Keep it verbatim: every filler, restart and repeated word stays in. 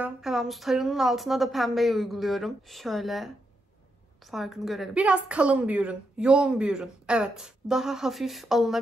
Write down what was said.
Hemen bu sarının altına da pembeyi uyguluyorum. Şöyle farkını görelim. Biraz kalın bir ürün. Yoğun bir ürün. Evet. Daha hafif alınabilir.